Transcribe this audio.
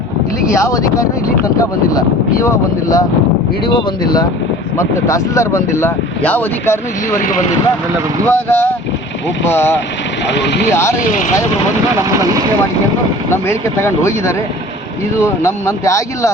ಇಲ್ಲಿಗೆ ಯಾವ ಅಧಿಕಾರಿನೂ ಇಲ್ಲಿ ತನಕ ಬಂದಿಲ್ಲ. EO ಬಂದಿಲ್ಲ, PDO ಬಂದಿಲ್ಲ, ಮತ್ತು ತಹಸೀಲ್ದಾರ್ ಬಂದಿಲ್ಲ, ಯಾವ ಅಧಿಕಾರಿನೂ ಇಲ್ಲಿವರೆಗೂ ಬಂದಿಲ್ಲ. ಇವಾಗ ಒಬ್ಬ ಈ ಆರ್ ಸಾಹೇಬರು ಬಂದು ನಮ್ಮನ್ನು ವೀಕ್ಷಣೆ ಮಾಡಿಕೊಂಡು ನಮ್ಮ ಹೇಳಿಕೆ ತಗೊಂಡು ಹೋಗಿದ್ದಾರೆ. ಇದು ನಮ್ಮಂತೆ ಆಗಿಲ್ಲ.